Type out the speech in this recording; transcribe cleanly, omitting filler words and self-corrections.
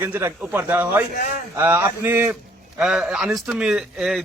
গেঞ্জিটা উপহার দেওয়া হয়। আপনি আনিস, তুমি এই।